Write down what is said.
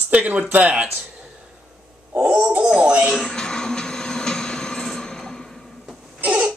Sticking with that. Oh boy.